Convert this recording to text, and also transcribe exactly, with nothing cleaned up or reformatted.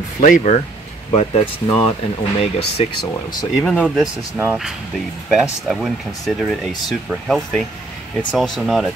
Flavor, but that's not an omega six oil. So even though this is not the best, I wouldn't consider it a super healthy, it's also not a